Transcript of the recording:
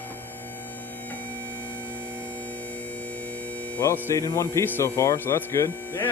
Well, it stayed in one piece so far, so that's good. Yeah.